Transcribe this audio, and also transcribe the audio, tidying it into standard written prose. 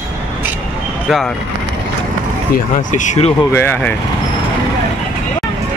बाजार यहाँ से शुरू हो गया है।